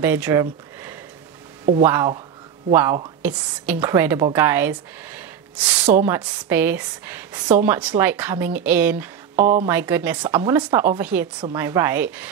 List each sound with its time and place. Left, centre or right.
0.0 s a woman's voice: centre